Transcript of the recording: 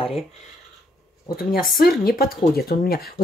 Вот у меня сыр не подходит. Он у меня.